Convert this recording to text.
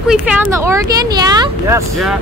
We found the organ, yeah? Yes. Yeah.